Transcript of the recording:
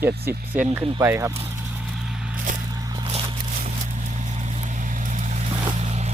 70 เซนขึ้นไปครับ